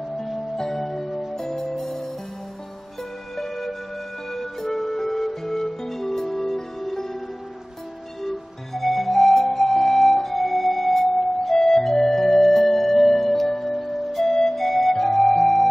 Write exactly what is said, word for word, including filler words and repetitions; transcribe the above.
(no speech)